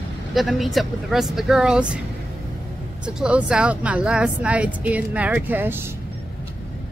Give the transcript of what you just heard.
Gonna meet up with the rest of the girls to close out my last night in Marrakesh.